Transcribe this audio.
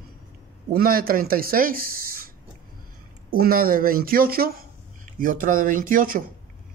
Una de 36, una de 28 y otra de 28.